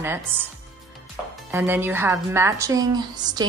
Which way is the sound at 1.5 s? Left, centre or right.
Centre.